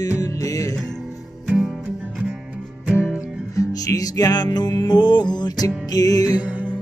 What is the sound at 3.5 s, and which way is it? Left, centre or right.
Music, left.